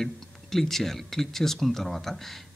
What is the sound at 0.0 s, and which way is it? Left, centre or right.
Speech, centre.